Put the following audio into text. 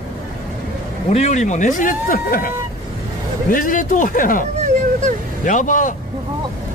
俺よりもねじれとる。ねじれとうやん。やば。